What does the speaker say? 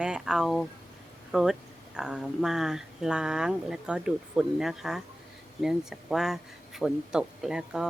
เอา รถ มาล้างแล้วก็ดูดฝุ่นนะคะ เนื่องจากว่าฝนตกแล้วก็